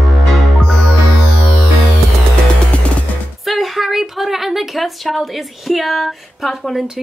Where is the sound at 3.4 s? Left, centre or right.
Centre.